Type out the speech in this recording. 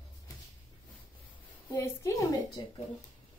ये इसकी image check करो।